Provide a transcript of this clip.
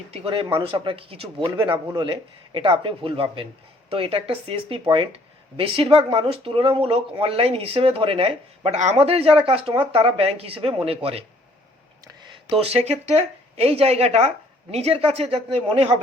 ভিত্তি করে মানুষ আপনাকে কিছু বলবে না ভুল হলে, এটা আপনি ভুল ভাববেন। তো এটা একটা সিএসপি পয়েন্ট। বেশিরভাগ মানুষ তুলনামূলক অনলাইন হিসেবে ধরে নেয়, বাট আমাদের যারা কাস্টমার তারা ব্যাংক হিসেবে মনে করে। তো সেক্ষেত্রে এই জায়গাটা নিজের কাছে যাতে মনে হবে।